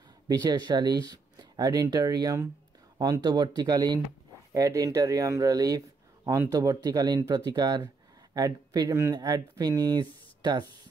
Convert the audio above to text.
বিশেষ সালিশ। Add interim অন্তর্বর্তীকালীন, add interim relief অন্তর্বর্তীকালীন প্রতিকার। অ্যাডফিনিস্টাস।